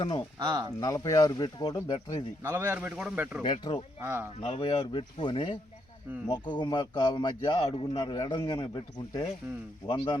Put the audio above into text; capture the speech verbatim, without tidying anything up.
ఆ, నలభై ఆరు పెట్టుకోవడం బెటర్ ఇది. నలభై ఆరు పెట్టుకోవడం బెటర్. బెటరు. నలభై ఆరు పెట్టుకొని మొక్కకు మొక్క మధ్య అడుగున్నర ఎడం కనుక పెట్టుకుంటే వంద.